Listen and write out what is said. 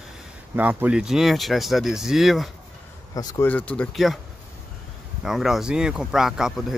Dar uma polidinha, tirar esses adesivos, essas coisas tudo aqui, ó. Dar um grauzinho, comprar a capa do